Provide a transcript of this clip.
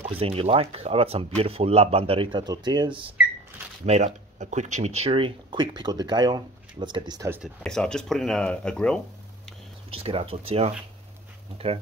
Cuisine you like. I got some beautiful La Banderita tortillas. Made up a quick chimichurri, quick pico de gallo. Let's get this toasted. Okay, so I've just put in a grill. Just get our tortilla. Okay.